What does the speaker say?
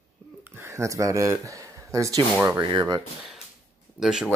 That's about it. There's two more over here, but those should